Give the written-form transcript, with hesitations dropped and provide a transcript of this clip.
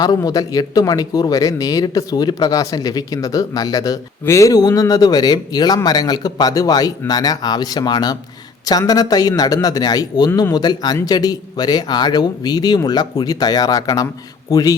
6 മുതൽ 8 മണിക്കൂർ വരെ നേരിട്ട് സൂര്യപ്രകാശം ലഭിക്കുന്നത് നല്ലത്. വേരൂന്നുന്നത് വരെ ഇളം മരങ്ങൾക്ക് പതിവായി നന ആവശ്യമാണ്. ചന്ദനത്തൈ നടുന്നതിനായി 1 മുതൽ 5 അടി വരെ ആഴവും വീതിയുമുള്ള കുഴി തയ്യാറാക്കണം. കുഴി